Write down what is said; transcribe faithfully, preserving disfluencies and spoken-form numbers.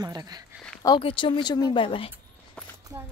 हमारा घर। Okay चुम्मी चुम्मी, bye bye.